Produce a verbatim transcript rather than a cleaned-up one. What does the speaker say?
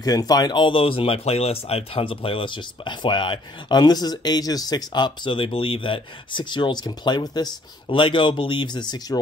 You can find all those in my playlist. I have tons of playlists, just F Y I. Um, this is ages six up, so they believe that six-year-olds can play with this. Lego believes that six-year-olds